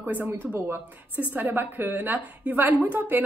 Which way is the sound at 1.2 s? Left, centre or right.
Right.